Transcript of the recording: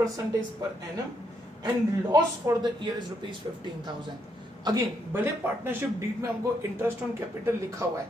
Percentage per annum and loss for the year is ₹15,000. Again, भले partnership deed में हमको interest on capital लिखा हुआ है।